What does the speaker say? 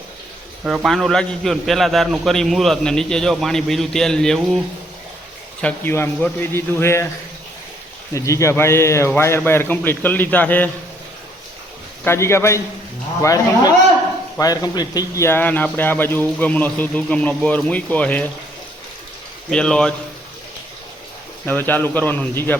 હવે પાનું લાગી ગયું ને પેલા દારનું કરી મુહૂર્ત ને નીચે જો પાણી ભર્યું, તેલ લેવું છક્યું આમ ગોઠવી દીધું છે. ને જીગાભાઈએ વાયર બાયર કમ્પ્લીટ કરી લીધા છે. કા જીગાભાઈ, વાયર કમ્પ્લીટ થઈ ગયા. અને આપણે આ બાજુ ઉગમણો, શુદ્ધ ઉગમણો બોર મૂક્યો છે પેલો જ. હવે ચાલુ કરવાનું ને જીગા.